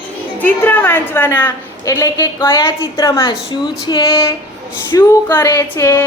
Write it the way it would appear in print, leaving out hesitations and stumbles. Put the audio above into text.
ચિત્ર વાંચવાના, એટલે કે કયા ચિત્રમાં શું છે, શું કરે છે.